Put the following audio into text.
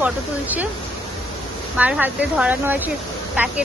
Photo তুলছে, মার হাতে ধরানো আছে প্যাকেট।